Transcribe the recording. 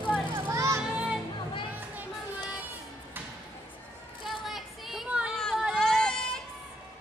Come on, you got it.